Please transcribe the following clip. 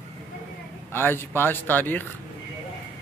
आज 5 तारीख।